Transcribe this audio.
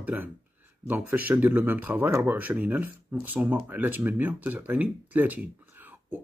دراهم. Donc فاش ندير le même travail، 24000 مقسومة على 800 تعطيني 30.